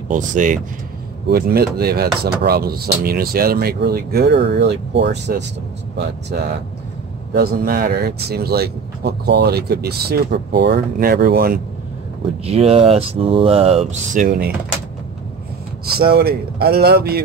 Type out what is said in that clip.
People say who admit that they've had some problems with some units. They either make really good or really poor systems, but doesn't matter. It seems like quality could be super poor, and everyone would just love Sony. Sony, I love you.